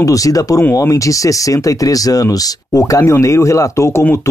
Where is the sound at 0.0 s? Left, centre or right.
Left.